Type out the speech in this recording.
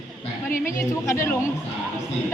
บัดนี้แม่ยี่สุก็ได้หลง 3 4